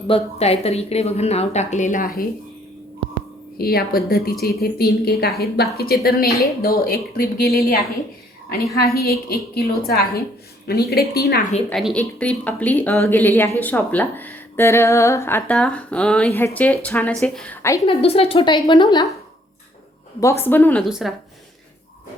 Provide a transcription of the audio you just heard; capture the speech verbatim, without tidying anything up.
बघताय तर इकडे बघा, नाव टाकलेलं आहे. हे या पद्धतीचे इथे तीन केक आहेत. बाकीचे तर नेले, दो एक ट्रिप गेलेली आहे आणि हाही एक एक किलोचा आहे आणि इकडे तीन आहेत आणि एक ट्रिप आपली अ, गेलेली आहे शॉपला. तर अ, आता अ, ह्याचे छान असे, ऐक ना, दुसरा छोटा एक बनवला, बॉक्स बनव ना दुसरा.